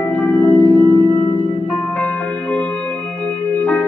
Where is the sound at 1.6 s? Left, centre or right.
Left.